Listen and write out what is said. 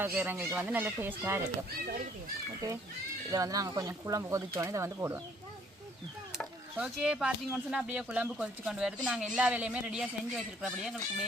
இறங்கிக்கு வந்து நல்ல டேஸ்ட்டாக இருக்கும். ஓகே, இதை வந்து நாங்கள் கொஞ்சம் குழம்பு கொதிச்சோன்னே இதை வந்து போடுவோம். ஓகே, பார்த்தீங்கன்னு சொன்னால் அப்படியே குழம்பு கொதிச்சு கொண்டு வருது. நாங்கள் எல்லா வேலையுமே ரெடியாக செஞ்சு வச்சிருக்கிறோம். அப்படியே எங்களுக்கு.